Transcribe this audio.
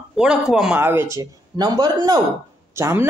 ઓળખવામાં આવે છે. નંબર 9, જામનગર.